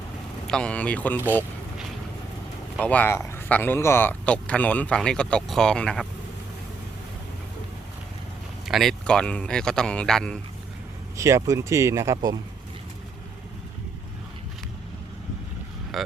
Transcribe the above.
ต้องมีคนโบก เพราะว่าฝั่งนู้นก็ตกถนนฝั่งนี้ก็ตกคลองนะครับ อันนี้ก่อนให้ก็ต้องดัน เคลียร์พื้นที่นะครับผม